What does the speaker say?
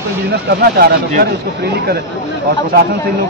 कोई बिजनेस करना चाह रहा है तो करे, उसको फ्रीली करे और प्रशासन से इन लोगों।